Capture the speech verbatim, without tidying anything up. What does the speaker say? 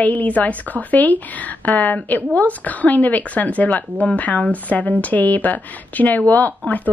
Bailey's iced coffee. Um, it was kind of expensive, like one pound seventy, but do you know what? I thought